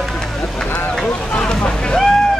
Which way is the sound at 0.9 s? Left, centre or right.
Centre.